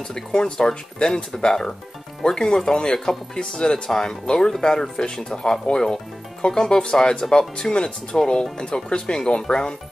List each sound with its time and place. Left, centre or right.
0.1 s speech: centre